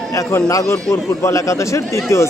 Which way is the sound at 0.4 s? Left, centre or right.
Left.